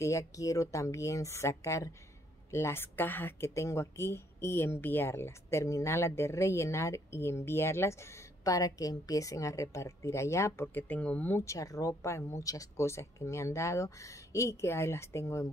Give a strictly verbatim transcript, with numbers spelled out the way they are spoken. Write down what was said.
Que ya quiero también sacar las cajas que tengo aquí y enviarlas, terminarlas de rellenar y enviarlas para que empiecen a repartir allá, porque tengo mucha ropa y muchas cosas que me han dado y que ahí las tengo en